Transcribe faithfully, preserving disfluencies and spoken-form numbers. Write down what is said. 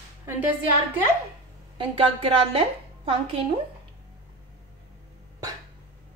እንደዚህ አድርገን እንጋግራለን pancake ኑን።